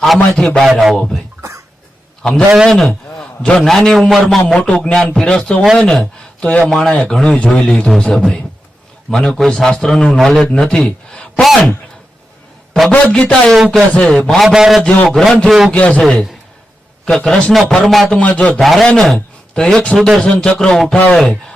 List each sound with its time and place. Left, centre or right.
0.0 s a man's voice: centre
1.4 s cough: right
2.2 s a man's voice: centre
12.9 s a man's voice: centre
15.7 s a man's voice: centre
17.2 s a man's voice: centre
18.2 s a man's voice: centre
18.6 s a man's voice: centre
18.9 s a sound: centre
19.6 s a man's voice: centre
20.0 s a man's voice: centre
20.2 s a man's voice: centre